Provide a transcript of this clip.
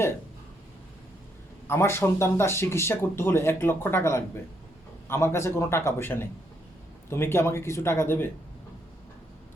আমার সন্তানটার চিকিৎসা করতে হলে 1 লক্ষ টাকা লাগবে। আমার কাছে কোনো টাকা পয়সা নেই। তুমি কি আমাকে কিছু টাকা দেবে?